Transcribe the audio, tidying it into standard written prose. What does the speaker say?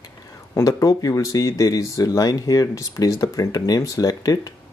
On the top you will see there is a line here, displays the printer name, select it.